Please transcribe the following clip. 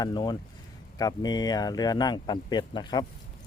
านโน้น กับมีเรือนั่งปั่นเป็ดนะครับ